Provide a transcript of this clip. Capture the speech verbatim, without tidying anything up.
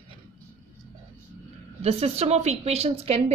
The system of equations can be